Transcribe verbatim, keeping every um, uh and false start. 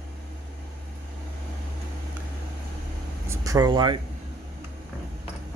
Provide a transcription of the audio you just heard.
It's a Pro Light.